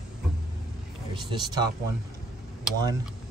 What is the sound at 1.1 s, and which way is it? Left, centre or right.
Speech, centre.